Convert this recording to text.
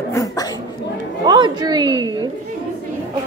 Audrey!